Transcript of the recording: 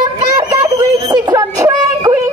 კარგად ვიცით, რომ ჩვენ.